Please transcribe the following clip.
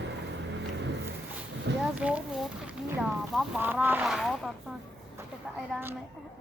Ya zorlu.